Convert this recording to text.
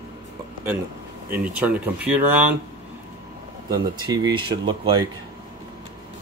And you turn the computer on, then the TV should look like.